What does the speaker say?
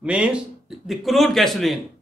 Means the crude gasoline.